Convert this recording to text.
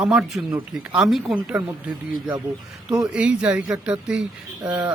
আমার জন্য ঠিক, আমি কোনটার মধ্যে দিয়ে যাব। তো এই জায়গাটাতেই।